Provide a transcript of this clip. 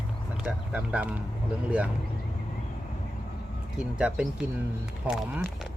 มันจะดำๆเหลืองๆกลิ่นจะเป็นกลิ่นหอม